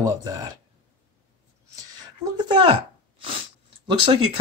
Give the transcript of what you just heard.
Love that. Look at that. Looks like it